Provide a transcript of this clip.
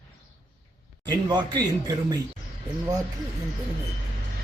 என் வாக்கு என் பெருமை. என் வாக்கு என் பெருமை.